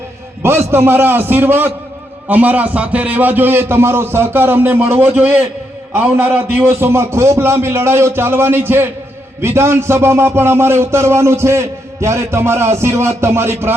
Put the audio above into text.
બસ તમારા આશીર્વાદ અમારા સાથે રહેવા જોઈએ, તમારો સહકાર અમને મળવો જોઈએ. આવનારા દિવસોમાં ખૂબ લાંબી લડાઈઓ ચાલવાની છે, વિધાનસભામાં પણ અમારે ઉતરવાનું છે, ત્યારે તમારા આશીર્વાદ, તમારી.